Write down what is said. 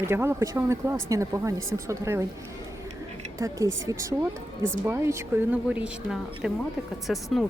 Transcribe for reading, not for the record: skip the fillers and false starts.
Одягала, хоча вони класні, непогані, 700 гривень. Такий світшот з баєчкою, новорічна тематика, це Снупі.